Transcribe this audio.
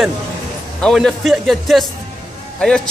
And when yuh faith get test, and yuh